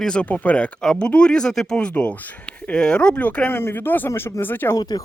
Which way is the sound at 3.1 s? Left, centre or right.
Left.